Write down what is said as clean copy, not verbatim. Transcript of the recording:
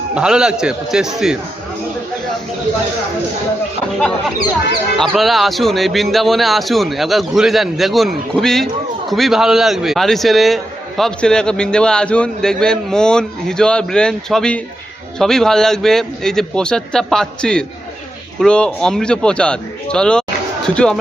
ভালো লাগছে, টেস্টি। আপনারা আসুন, এই বৃন্দাবনে আসুন, একবার ঘুরে যান, দেখুন খুবই খুবই ভালো লাগবে। বাড়ি ছেড়ে সব ছেড়ে একবার বৃন্দাবনে আসুন, দেখবেন মন, হৃদয়, ব্রেন সবই সবই ভালো লাগবে। এই যে প্রসাদটা পাচ্ছি পুরো অমৃত প্রসাদ। চলো ছুচু আমরা।